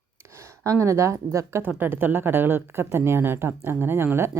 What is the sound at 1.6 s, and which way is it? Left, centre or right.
A woman's voice, right.